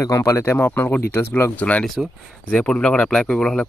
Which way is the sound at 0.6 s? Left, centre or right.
Left.